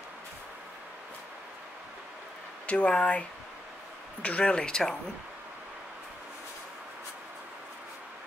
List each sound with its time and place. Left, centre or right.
2.6 s speech: left